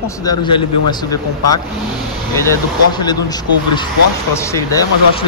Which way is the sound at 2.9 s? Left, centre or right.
Centre.